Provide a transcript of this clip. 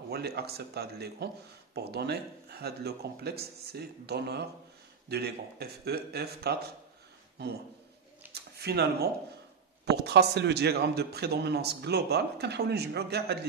هو اللي accepte هاد ligand pour donner هاد le complexe, c'est donneur de ligand FeF4-. Finalement, pour tracer le diagramme de prédominance globale, كنحاولوا نجمعوا كاع هاد.